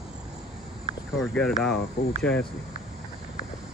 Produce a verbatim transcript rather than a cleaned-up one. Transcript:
This car's got it all, full chassis.